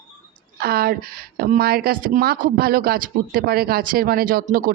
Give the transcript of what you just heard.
আর মায়ের কাছ থেকে, মা খুব ভালো গাছ পুঁততে পারে, গাছের মানে যত্ন।